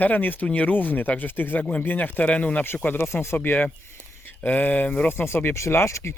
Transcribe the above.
Teren jest tu nierówny, także w tych zagłębieniach terenu na przykład rosną sobie przylaszczki,